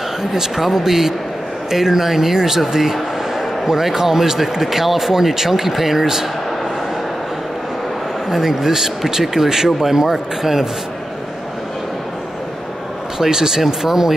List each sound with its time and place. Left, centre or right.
0.2 s a man's voice: centre
8.3 s speech: centre
13.2 s speech: centre